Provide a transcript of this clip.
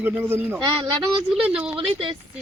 হ্যাঁ, ল্যাটা মাছগুলো নেবো বলেই তো এসেছি।